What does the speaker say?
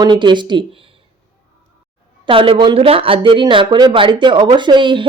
Tasty. তাহলে বন্ধুরা, আর দেরি না করে বাড়িতে অবশ্যই।